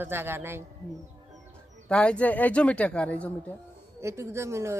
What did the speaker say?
জায়গা নাই। তাই যে এই জমিটা কার? এই জমিটা এটুক জমি।